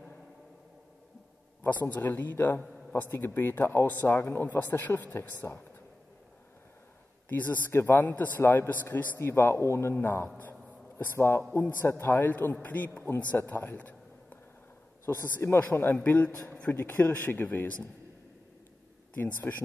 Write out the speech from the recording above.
Was unsere Lieder, was die Gebete aussagen und was der Schrifttext sagt. Dieses Gewand des Leibes Christi war ohne Naht. Es war unzerteilt und blieb unzerteilt. So ist es immer schon ein Bild für die Kirche gewesen, die inzwischen